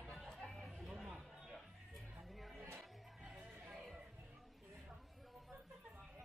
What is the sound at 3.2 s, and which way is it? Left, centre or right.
Music, right.